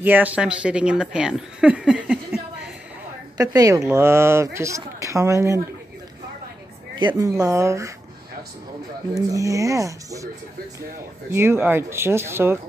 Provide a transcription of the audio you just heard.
Yes, I'm sitting in the pen. But they love just coming and getting love. Yes. You are just so